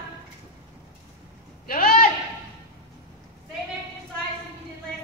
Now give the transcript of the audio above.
Good. Same exercise we did last.